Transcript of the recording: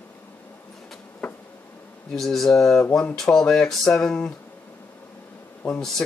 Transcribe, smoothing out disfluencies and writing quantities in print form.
Uses 112AX7, 1